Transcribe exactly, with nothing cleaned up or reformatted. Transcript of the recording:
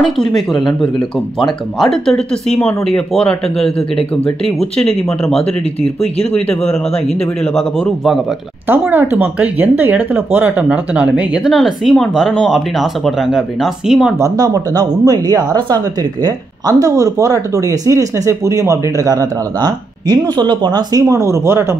அனைத்து உரிமை குரல் நண்பர்களுக்கும் வணக்கம். அடுத்தடுத்து சீமானுடைய போராட்டங்களுக்கு கிடைக்கும் வெற்றி, உச்சநீதிமன்றம் அதிரடி தீர்ப்பு, இது குறித்த விவரங்களை தான் இந்த வீடியோல பார்க்க போறோம். வாங்க பார்க்கலாம். தமிழ்நாட்டு மக்கள் எந்த இடத்துல போராட்டம் நடத்தினாலுமே எதனால சீமான் வரணும் அப்படின்னு ஆசைப்படுறாங்க அப்படின்னா, சீமான் வந்தா மட்டும்தான் உண்மையிலேயே அரசாங்கத்திற்கு அந்த ஒரு போராட்டத்துடைய சீரியஸ்னஸே புரியும் அப்படின்ற காரணத்தினால தான். இன்னும் சொல்ல போனா சீமான் ஒரு போராட்டம்